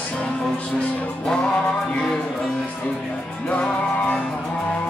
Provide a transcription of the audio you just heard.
Some folks just want you, others they got no.